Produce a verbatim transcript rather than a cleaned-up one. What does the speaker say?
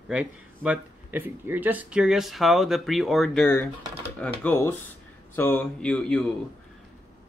Right? But if you're just curious how the pre-order uh, goes, so you you.